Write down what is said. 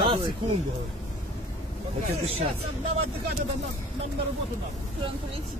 Секунду. Нам отдыхать надо, нам на работу надо. Поліції.